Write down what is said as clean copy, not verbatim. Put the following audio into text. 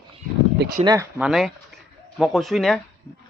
দেখছি না, মানে মই কৈছোঁই নে।